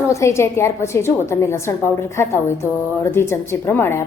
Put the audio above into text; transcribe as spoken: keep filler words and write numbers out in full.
થઈ જાય ત્યાર પછી જુઓ, તમે લસણ પાવડર ખાતા હોય તો અડધી ચમચી પ્રમાણે.